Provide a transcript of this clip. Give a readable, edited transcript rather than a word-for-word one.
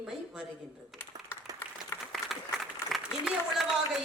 வருகின்றது. இனிய உளவாக.